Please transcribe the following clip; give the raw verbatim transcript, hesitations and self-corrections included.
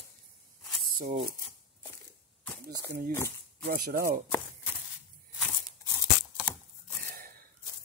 So I'm just gonna use a brush it out.